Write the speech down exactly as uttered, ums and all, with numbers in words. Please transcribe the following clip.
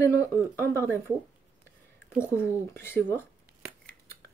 Les noms euh, en barre d'infos pour que vous puissiez voir.